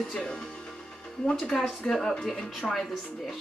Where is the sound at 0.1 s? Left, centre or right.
Centre.